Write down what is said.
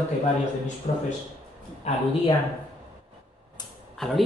Que varios de mis profes aludían al